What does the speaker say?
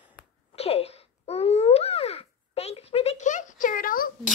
Kiss. Mwah! Thanks for the kiss, Turtle.